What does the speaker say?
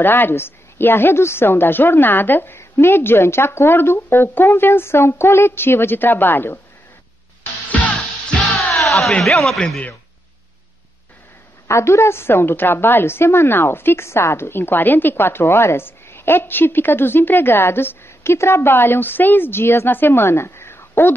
Horários e a redução da jornada mediante acordo ou convenção coletiva de trabalho. Aprendeu ou não aprendeu? A duração do trabalho semanal fixado em 44 horas é típica dos empregados que trabalham 6 dias na semana ou